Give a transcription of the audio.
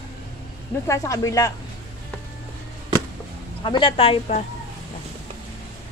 Doon tayo sa kabila. Sa kabila tayo pa.